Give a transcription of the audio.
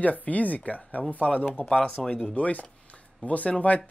Física, vamos falar de uma comparação aí dos dois, você não vai